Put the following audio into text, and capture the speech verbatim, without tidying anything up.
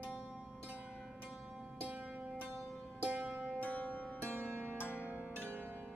(no speech)